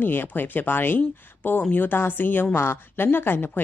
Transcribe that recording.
နေတဲ့အဖွဲ့ဖြစ်ပါတယ်။ ပအိုဝ်းအမျိုးသားအစည်းအရုံးမှာလက်နက်ကိုင်နှစ်ဖွဲ့။